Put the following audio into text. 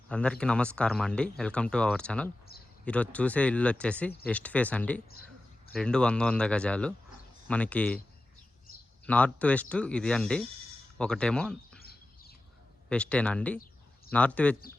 అందరికీ నమస్కారం అండి. Welcome to our channel. ఈరోజు చూసే ఇల్లు వచ్చేసి వెస్ట్ ఫేస్ అండి. రెండు 100 100 గజాలు. మనకి నార్త్ వెస్ట్ ఇది అండి, ఒకటేమో వెస్టేనండి. North west.